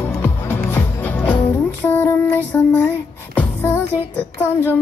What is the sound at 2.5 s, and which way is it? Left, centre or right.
Music, left.